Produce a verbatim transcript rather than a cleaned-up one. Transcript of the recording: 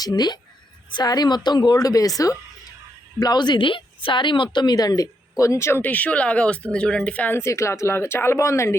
వచ్చింది. శారీ మొత్తం gold base. Blouse ఇది. శారీ మొత్తం ఇదండి. కొంచెం టిష్యూ లాగా వస్తుంది చూడండి, ఫ్యాన్సీ క్లాత్ లాగా. చాలా బాగుందండి.